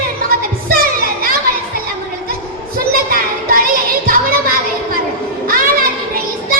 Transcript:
முகமது நபி ஸல்லல்லாஹு அலைஹி வஸல்லம் அவர்களுக்கு சுன்னத்தான தொழுகையில் கவனமாக இருப்பார்கள். ஆனால் இன்றைய இஸ்லாம்.